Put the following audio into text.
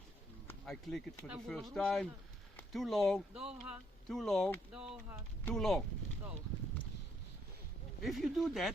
I click it for the Там була first time. Too long, Довга, too long, довга, too long. Довга. If you do that,